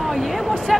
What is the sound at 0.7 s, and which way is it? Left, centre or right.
Speech, centre.